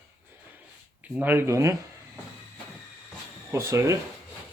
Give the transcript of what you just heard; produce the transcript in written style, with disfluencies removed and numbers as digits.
낡은 옷을.